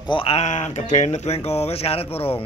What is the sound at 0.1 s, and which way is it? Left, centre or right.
Speech, left.